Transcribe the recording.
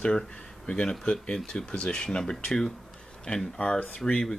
We're going to put into position number 2, and R3 we're